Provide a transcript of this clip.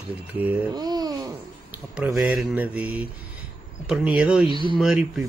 இருக்கு. அப்புறம் வேற என்னது? அப்புறம் நீ ஏதோ இது மாதிரி.